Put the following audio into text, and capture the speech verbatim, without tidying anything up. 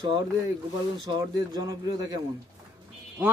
শহর দিয়ে গোপালগঞ্জ শহর দিয়ে জনপ্রিয়তা কেমন?